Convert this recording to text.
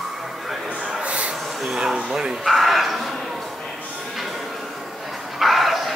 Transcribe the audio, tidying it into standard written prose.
He didn't have any money.